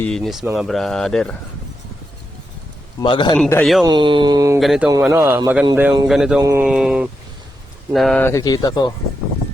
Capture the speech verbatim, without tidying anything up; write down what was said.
Linis, mga brother. Maganda yung ganitong ano, ah, maganda yung ganitong nakikita ko.